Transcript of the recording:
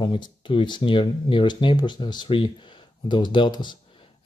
From its to its nearest neighbors. There are three of those deltas.